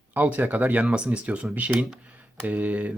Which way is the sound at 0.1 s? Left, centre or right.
Right.